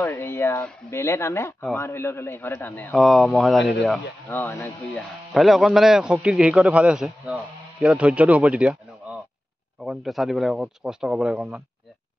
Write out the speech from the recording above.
এয়া বেলে টানে, আমাৰ ধৰি লওক ইহঁতে টানে। অঁ, মহে টানি দিয়ে। অঁ, এনে ঘূৰি আহা। ভালে, অকণ মানে শক্তি হেৰি কৰাটো ভালে আছে। তেতিয়া ধৈৰ্যটো হ'ব, তেতিয়া অকণ প্ৰেছাৰ দিব লাগে, অকণ কষ্ট কৰিব লাগে অকণমান।